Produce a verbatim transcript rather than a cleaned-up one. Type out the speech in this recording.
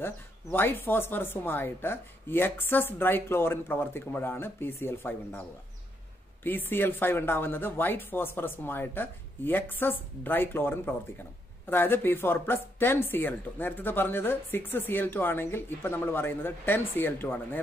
White ഫോസ്ഫറസുമായിട്ട് excess dry chlorine പ്രവർത്തിക്കുമ്പോഴാണ് P C L five ഉണ്ടാവുക. P C L five ഉണ്ടാവുന്നത് white ഫോസ്ഫറസുമായിട്ട് excess dry chlorine പ്രവർത്തിക്കണം. അതായത് P four plus ten C L two. നേരത്തെ പറഞ്ഞത് six C L two ആണെങ്കിൽ ഇപ്പൊ നമ്മൾ പറയുന്നത് ten C L two ആണ്.